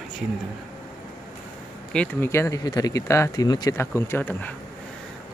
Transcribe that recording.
Gini teman. Oke, demikian review dari kita di Masjid Agung Jawa Tengah.